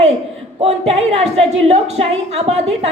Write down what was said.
कोणत्याही राष्ट्राची लोकशाही अबाधित.